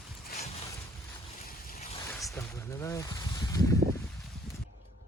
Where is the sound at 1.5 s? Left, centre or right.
Left.